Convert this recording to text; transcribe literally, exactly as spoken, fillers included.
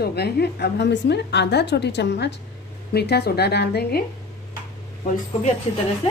हो गए हैं। अब हम इसमें आधा छोटी चम्मच मीठा सोडा डाल देंगे और इसको भी अच्छी तरह से।